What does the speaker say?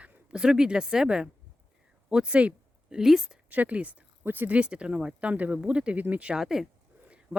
Зробіть для себе оцей ліст, чек-ліст, оці 200 тренувань, там, де ви будете відмічати.